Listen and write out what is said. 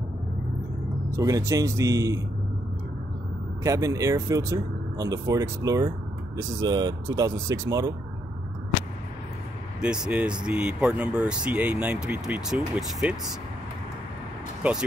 So we're going to change the cabin air filter on the Ford Explorer. This is a 2006 model. This is the part number CA9332, which fits. Costs you